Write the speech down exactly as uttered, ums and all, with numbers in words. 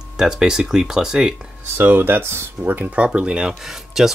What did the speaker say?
That's basically plus eight. So that's working properly now. Just